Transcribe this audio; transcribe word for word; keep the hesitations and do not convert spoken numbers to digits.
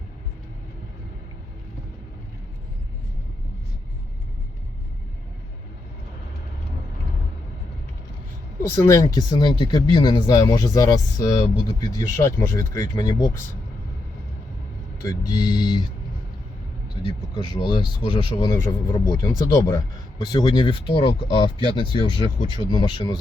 Ну, синенькі, синенькі кабіни, не знаю, може, зараз е, буду під'їжджати, може, відкриють мені бокс. Тоді. Тоді покажу. Але схоже, що вони вже в роботі. Ну, це добре. Бо сьогодні вівторок, а в п'ятницю я вже хочу одну машину.